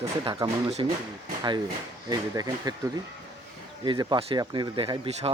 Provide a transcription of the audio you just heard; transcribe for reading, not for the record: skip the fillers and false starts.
আছে ঢাকা ময়মনসিংহ হাইওয়ে। এই যে দেখেন ফ্যাক্টরি, এই যে পাশে আপনি দেখাই বিশাল।